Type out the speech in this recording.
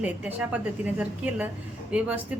तशा पद्धतीने जर केलं व्यवस्थित.